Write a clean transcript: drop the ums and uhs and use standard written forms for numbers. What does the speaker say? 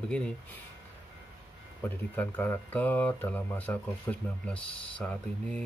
Begini, pendidikan karakter dalam masa COVID-19 saat ini.